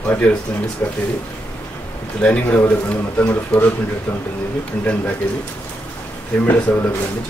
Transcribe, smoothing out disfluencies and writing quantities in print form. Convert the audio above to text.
Party వస్తుందండి skirt ఇది. With lining కూడా అవైలబుల్ ఉంది. మొత్తం కూడా ఫ్లోరల్ ప్రింటెడ్తో ఉంటుంది ఇది. Front and back ఇది 3 మీటర్స్ అవైలబుల్ అండి.